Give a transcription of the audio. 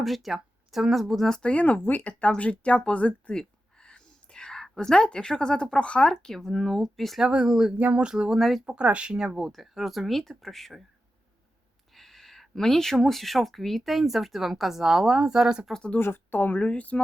Життя. Це у нас буде настає новий етап життя, позитив. Ви знаєте, якщо казати про Харків, ну, після Великдня, можливо, навіть покращення буде. Розумієте, про що я? Мені чомусь ішов квітень, завжди вам казала. Зараз я просто дуже втомлююсь.